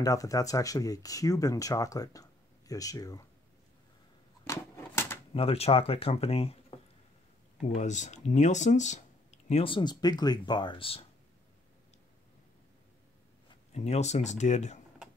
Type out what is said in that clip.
Out that that's actually a Cuban chocolate issue. Another chocolate company was Nielsen's. Nielsen's Big League Bars. And Nielsen's did